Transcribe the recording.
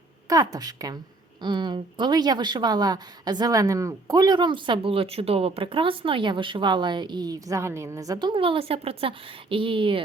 Катошки. Коли я вишивала зеленим кольором, все було чудово, прекрасно. Я вишивала і взагалі не задумувалася про це. І